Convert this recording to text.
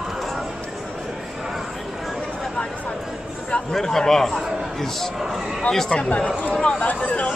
Merhaba is Istanbul.